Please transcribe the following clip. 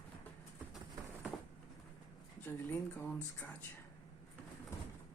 Джавелінка он скаче.